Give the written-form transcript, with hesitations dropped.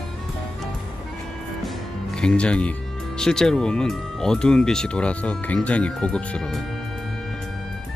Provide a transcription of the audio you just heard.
굉장히 실제로 보면 어두운 빛이 돌아서 굉장히 고급스러워요.